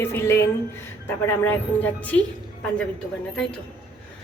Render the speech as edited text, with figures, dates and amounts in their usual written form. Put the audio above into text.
ফিরলেন, তারপরে আমরা এখন যাচ্ছি পাঞ্জাবির দোকানে, তাই তো?